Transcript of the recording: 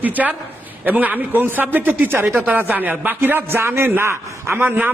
Teacher এবং আমি কোন সাবজেক্টের টিচার এটা তারা জানে, আর বাকিরা জানে না। আমার নাম।